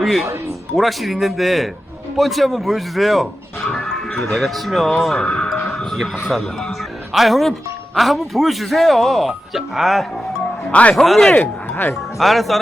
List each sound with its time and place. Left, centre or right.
0.0 s speech: centre
3.7 s music: centre
4.4 s speech: centre
5.2 s music: centre
5.6 s speech: centre
10.7 s a man's voice: centre
10.9 s speech: centre
11.3 s speech: left
12.2 s speech: centre